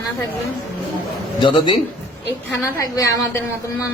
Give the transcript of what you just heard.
থাকবে। যতদিন এই থানা থাকবে আমাদের মতন।